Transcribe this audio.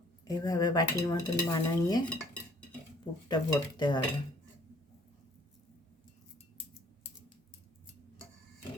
এইভাবে বাটির মতন বানিয়ে পুরটা ভরতে হবে।